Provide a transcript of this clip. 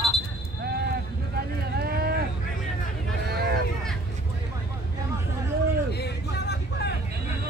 Tiga kali.